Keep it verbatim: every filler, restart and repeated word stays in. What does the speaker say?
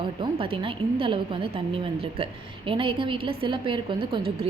ஆகட்டும், பார்த்திங்கன்னா இந்த அளவுக்கு வந்து தண்ணி வந்திருக்கு. ஏன்னா எங்கள் வீட்டில் சில பேருக்கு வந்து கொஞ்சம்.